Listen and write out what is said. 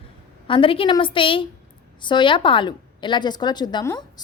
అందరికీ నమస్తే. సోయా పాలు ఎలా చేసుకోవాలో చూద్దాము.